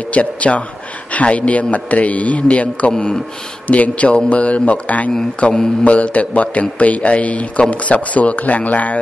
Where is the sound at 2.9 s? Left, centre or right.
Left.